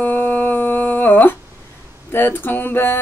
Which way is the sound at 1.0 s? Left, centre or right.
Left.